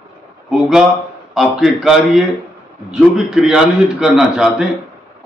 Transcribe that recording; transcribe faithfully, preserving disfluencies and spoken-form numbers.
होगा। आपके कार्य जो भी क्रियान्वित करना चाहते हैं।